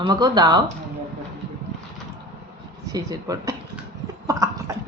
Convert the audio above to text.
আমাকেও দাও। শেষের পর।